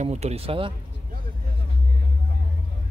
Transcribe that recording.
Motorizada.